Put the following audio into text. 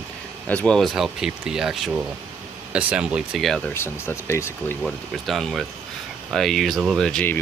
as well as help keep the actual assembly together, since that's basically what it was done with. I used a little bit of JB